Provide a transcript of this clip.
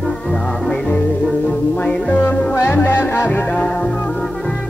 จะไม่ลืมไม่ลืมแคว้นแดนอาริดัง